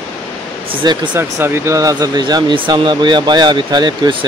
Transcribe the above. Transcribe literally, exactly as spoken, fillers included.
Size kısa kısa videolar hazırlayacağım. İnsanlar buraya bayağı bir talep gösteriyor.